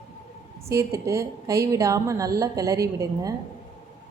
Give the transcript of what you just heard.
சேர்த்துட்டு கைவிடாமல் நல்லா கிளறி விடுங்க.